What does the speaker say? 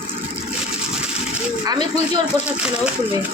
আমি খুলছি, ওর পোষাচ্ছে না, ও খুলবে।